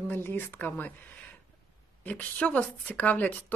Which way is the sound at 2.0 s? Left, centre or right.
Left.